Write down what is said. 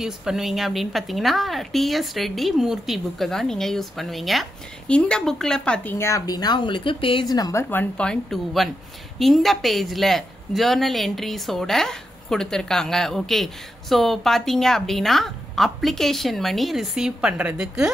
Use பண்ணுவீங்க அப்படின்னு பார்த்தீங்கன்னா டிஎஸ் ரெட்டி மூர்த்தி புக்கை தான் நீங்கள் யூஸ் பண்ணுவீங்க. இந்த புக்கில் பார்த்தீங்க அப்படின்னா உங்களுக்கு பேஜ் நம்பர் 1.21 இந்த பேஜில் ஜேர்னல் என்ட்ரிஸோட கொடுத்துருக்காங்க. ஓகே, ஸோ பார்த்தீங்க அப்படின்னா application money receive பண்ணுறதுக்கு.